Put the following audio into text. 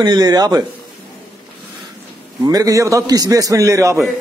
नहीं ले रहे आप? मेरे को ये बताओ किस बेस पे नहीं ले रहे हो आप?